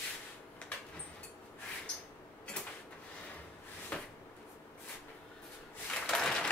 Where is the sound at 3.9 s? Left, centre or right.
Centre.